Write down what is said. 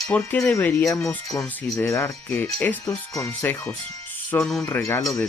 ¿Por qué deberíamos considerar que estos consejos son un regalo de